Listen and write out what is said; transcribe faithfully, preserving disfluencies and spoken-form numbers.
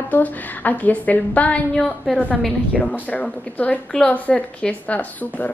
Aquí está el baño, pero también les quiero mostrar un poquito del closet, que está súper